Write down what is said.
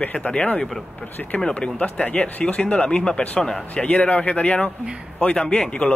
Vegetariano, digo, pero si es que me lo preguntaste ayer, sigo siendo la misma persona. Si ayer era vegetariano, hoy también. Y con lo